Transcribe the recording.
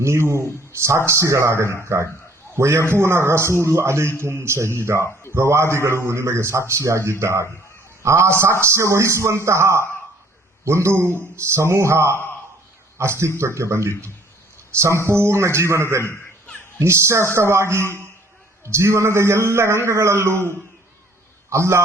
ನೀವು ಸಾಕ್ಷಿಗಳಾಗಲಿಕ್ಕಾಗಿ. ವಯಕೂನ ರಸೂಲು ಅಲೈಕುಂ ಶಹೀದ, ಪ್ರವಾದಿಗಳು ನಿಮಗೆ ಸಾಕ್ಷಿಯಾಗಿದ್ದ ಹಾಗೆ. ಆ ಸಾಕ್ಷ್ಯ ವಹಿಸುವಂತಹ ಒಂದು ಸಮೂಹ ಅಸ್ತಿತ್ವಕ್ಕೆ ಬಂದಿತ್ತು. ಸಂಪೂರ್ಣ ಜೀವನದಲ್ಲಿ ನಿಸ್ವಾರ್ಥವಾಗಿ ಜೀವನದ ಎಲ್ಲ ರಂಗಗಳಲ್ಲೂ ಅಲ್ಲಾಹ್.